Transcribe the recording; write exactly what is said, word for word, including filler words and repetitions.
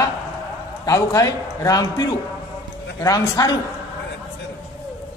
Tabukhai rang piru rang saru.